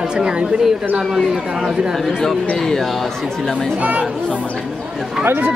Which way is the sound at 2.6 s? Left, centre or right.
Centre.